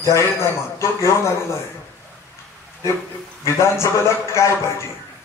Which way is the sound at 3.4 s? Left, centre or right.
Left.